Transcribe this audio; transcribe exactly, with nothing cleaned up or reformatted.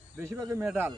বেশিরভাগই মেটাল।